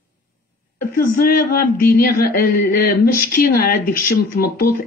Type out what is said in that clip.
Teẓriḍ, am d-iniɣ, mecki ara d-tekcem tmeṭṭut.